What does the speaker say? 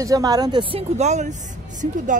De amaranto é 5 dólares. 5 dólares.